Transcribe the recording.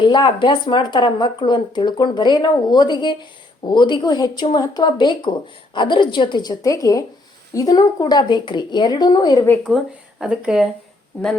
ಎಲ್ಲ ಅಭ್ಯಾಸ ಮಾಡ್ತಾರೆ ಮಕ್ಕಳು ಅಂತ ತಿಳ್ಕೊಂಡು ಬರೀ ನಾವು ಓದಿಗೂ ಹೆಚ್ಚು ಮಹತ್ವ ಬೇಕು, ಅದರ ಜೊತೆ ಜೊತೆಗೆ ಇದನ್ನೂ ಕೂಡ ಬೇಕ್ರಿ, ಎರಡೂ ಇರಬೇಕು. ಅದಕ್ಕೆ ನನ್ನ.